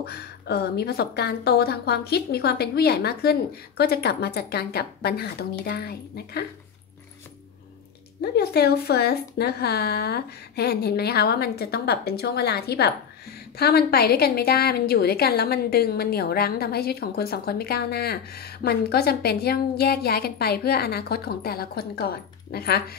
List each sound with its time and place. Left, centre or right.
0.0 s a woman's voice: left
8.2 s a woman's voice: left